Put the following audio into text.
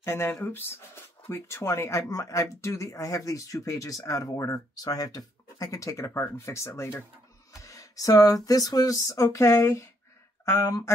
And then, oops, week 20. I have these two pages out of order, so I can take it apart and fix it later. So this was okay. I